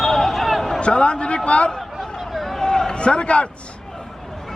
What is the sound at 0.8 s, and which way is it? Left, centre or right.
Speech, left.